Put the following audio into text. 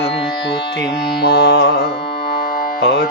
Mankutimma.